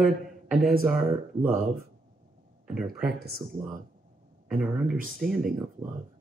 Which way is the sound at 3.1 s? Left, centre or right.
Right.